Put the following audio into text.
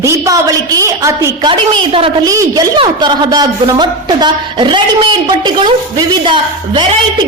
ದೀಪಾವಳಿಗೆ ಅತಿ ಕಡಿಮೆ ದರದಲ್ಲಿ ಎಲ್ಲಾ ತರಹದ ಗುಣಮಟ್ಟದ ರೆಡಿಮೇಡ್ ಬಟ್ಟೆಗಳು ವಿವಿಧ ವೆರೈಟಿ.